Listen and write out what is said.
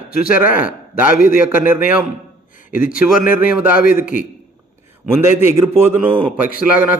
చూసారా దావీదు యొక్క నిర్ణయం? ఇది చివరి నిర్ణయం దావీదుకి. ముందైతే ఎగిరిపోదును, పక్షిలాగా నాకు.